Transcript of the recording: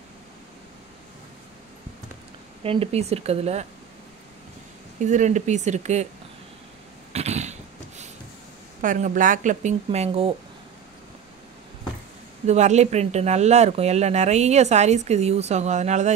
2 piece இருக்குது அதில். இது 2 பீஸ் இருக்குது பாருங்கள். பிளாக்ல பிங்க் மேங்கோ. இது வரலி பிரிண்ட்டு நல்லா இருக்கும். எல்லாம் நிறைய சாரீஸ்க்கு இது யூஸ் ஆகும். அதனால தான்.